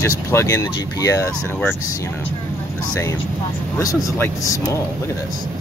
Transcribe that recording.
Just plug in the GPS and it works, you know, the same. This one's like small. Look at this.